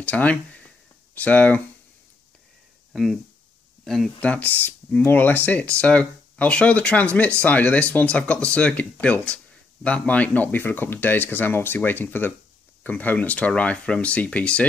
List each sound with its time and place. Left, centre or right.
0.0 s speech: centre
2.9 s speech: centre
4.2 s speech: centre